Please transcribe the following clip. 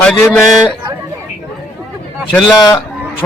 આજે મેં છેલ્લા 6